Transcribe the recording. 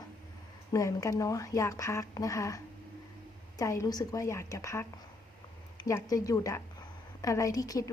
เหนื่อยเหมือนกันเนาะอยากพักนะคะ ใจรู้สึกว่าอยากจะพัก อยากจะหยุดอะ อะไรที่คิด